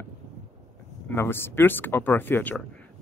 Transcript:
Novosibirsk Opera Theater.